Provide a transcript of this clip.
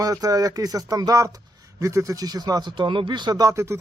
Це якийсь стандарт 2016-го, ну більше дати тут.